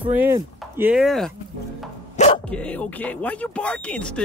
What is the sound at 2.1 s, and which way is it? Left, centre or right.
Dog, left.